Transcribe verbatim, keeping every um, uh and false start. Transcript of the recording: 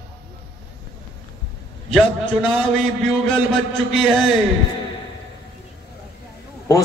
जब चुनावी ब्यूगल बज चुकी है।